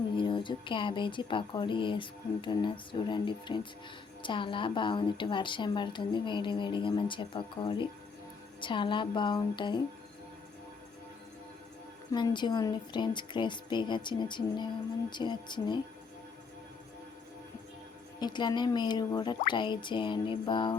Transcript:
ఈరోజు క్యాబేజీ పకోడీ వేసుకుంటున్నా చూడండి ఫ్రెండ్స్, చాలా బాగుంది. ఇటు వర్షం పడుతుంది, వేడి వేడిగా మంచిగా పకోడీ చాలా బాగుంటుంది. మంచిగా ఉంది ఫ్రెండ్స్, క్రిస్పీగా చిన్న చిన్నగా మంచిగా వచ్చినాయి. ఇట్లానే మీరు కూడా ట్రై చేయండి, బాగుంటుంది.